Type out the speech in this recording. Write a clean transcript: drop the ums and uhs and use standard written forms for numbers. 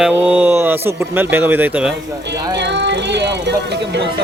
ಅವು ಹಸುಗೆ ಬಿಟ್ಟ ಮೇಲೆ ಬೇಗ ಬಿದ್ದೋಯ್ತವೆ. 9ಕ್ಕೆ 30.